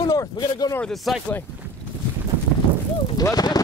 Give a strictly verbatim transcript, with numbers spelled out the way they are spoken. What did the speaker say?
North. We gotta go north. It's cycling. Let's